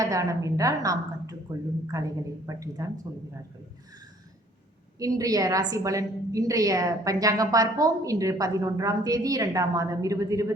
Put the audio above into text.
தானம் என்றால் நாம் கற்றுக்கொள்ளும் கலைகளை பற்றி தான் சொல்கிறார்கள். இன்றைய ராசி பலன், இன்றைய பஞ்சாங்கம் பார்ப்போம். இன்று 11ஆம் தேதி 2ஆம் மாதம் 20.